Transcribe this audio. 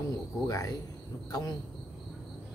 Một cô gái nó cong.